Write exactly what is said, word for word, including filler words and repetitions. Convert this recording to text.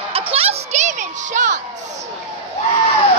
A close game in shots.